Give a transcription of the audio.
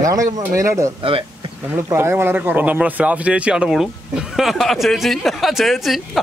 അതാണ് മെയിനായിട്ട്. അതെ, നമ്മൾ പ്രായം വളരെ കുറവാണ്. നമ്മുടെ സ്റ്റാഫ് ചേച്ചിയാണ് പോണു. ചേച്ചി ചേച്ചി.